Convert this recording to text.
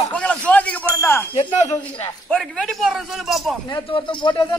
உங்களை சோதிக்க போறேன்டா. என்ன சோதிக்கிற? ஒரு வெடி போடுறேன்னு சொல்லு பாப்போம். நேத்து ஒருத்தன் போட்டே.